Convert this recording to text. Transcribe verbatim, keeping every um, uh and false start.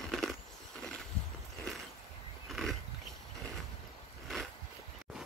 (no speech)